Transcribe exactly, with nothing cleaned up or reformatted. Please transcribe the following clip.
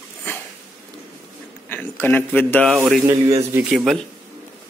And connect with the original U S B cable.